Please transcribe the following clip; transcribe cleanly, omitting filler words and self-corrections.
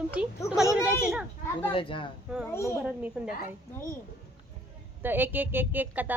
तुमची तुम्हाला उद्या जायचंय ना? उद्या जायचं, हा. हं, मग भरल मी संध्याकाळी. तर एक एक एक एक आता.